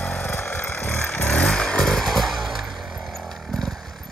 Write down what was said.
(no speech)